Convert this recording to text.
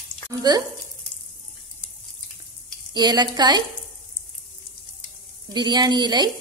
ஏலக்காய், பிரியாணி இலை.